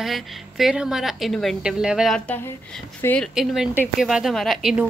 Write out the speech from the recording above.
है, फिर हमारा इन्वेंटिव लेवल आता है, फिर इन्वेंटिव के बाद हमारा